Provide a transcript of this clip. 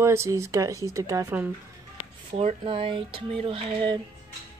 He's the guy from Fortnite, Tomato Head.